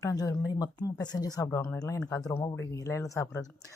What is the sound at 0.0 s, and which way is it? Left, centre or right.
Speech, left.